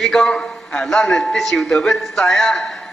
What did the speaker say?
伊讲啊，咱的得修道欲知影。